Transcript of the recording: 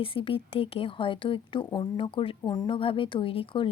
রেসিপির থেকে হয়তো একটু অন্যভাবে তৈরি করলে।